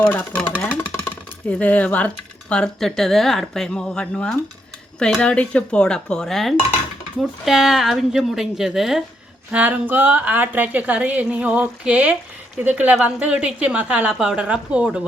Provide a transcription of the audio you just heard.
போட போகிறேன். இது வறுத்துட்டது அடுப்பை மூவ் பண்ணுவோம். இப்போ இதை அடித்து போட போகிறேன். முட்டை அவிஞ்சு முடிஞ்சது பாருங்கோ. ஆட்டிறைச்சி கறி இனி ஓகே. இதுக்குள்ள வந்து இடித்து மசாலா பவுடரை போடுவோம்.